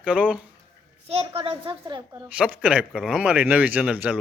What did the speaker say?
કરો. શેર કરો, સબસ્ક્રાઇબ કરો. સબસ્ક્રાઈબ કરો. અમારી નવી ચેનલ ચાલુ.